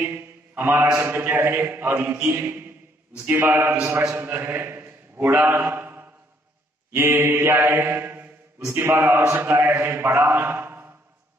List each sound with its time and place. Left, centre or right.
0.0 s mantra: right
0.9 s a man's voice: right
3.7 s mantra: right
4.2 s a man's voice: right
5.7 s a sound: right
6.9 s mantra: right
8.7 s a man's voice: right